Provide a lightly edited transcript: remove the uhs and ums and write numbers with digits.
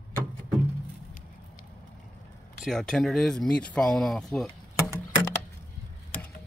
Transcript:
See how tender it is? The meat's falling off, look.